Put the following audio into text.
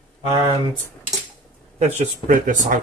And let's just spread this out.